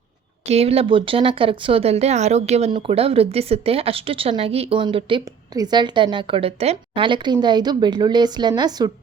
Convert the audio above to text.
ಕೇವಲ ಬೊಜ್ಜನ್ನು ಕರಗಿಸೋದಲ್ಲದೆ ಆರೋಗ್ಯವನ್ನು ಕೂಡ ವೃದ್ಧಿಸುತ್ತೆ. ಅಷ್ಟು ಚೆನ್ನಾಗಿ ಈ ಒಂದು ಟಿಪ್ ರಿಸಲ್ಟನ್ನು ಕೊಡುತ್ತೆ. 4ರಿಂದ 5 ಬೆಳ್ಳುಳ್ಳಿ ಹೆಸಲನ್ನು ಸುಟ್ಟು.